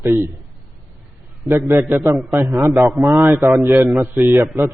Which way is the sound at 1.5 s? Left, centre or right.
Right.